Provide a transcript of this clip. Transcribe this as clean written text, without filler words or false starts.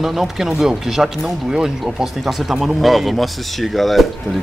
Não, não porque não doeu, porque já que não doeu, eu posso tentar acertar uma no meio. Ó, vamos assistir, galera. Tá ligado?